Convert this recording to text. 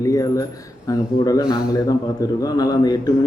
வெளியால் நாங்கள் போடலை, நாங்களே தான் பார்த்துட்ருக்கோம். அதனால் அந்த 8 மணி.